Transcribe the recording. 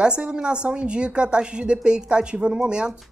Essa iluminação indica a taxa de DPI que está ativa no momento.